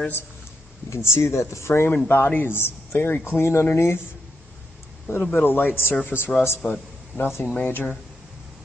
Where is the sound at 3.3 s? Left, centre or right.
Left.